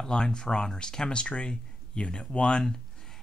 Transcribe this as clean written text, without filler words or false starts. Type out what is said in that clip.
Outline for Honors Chemistry, Unit 1.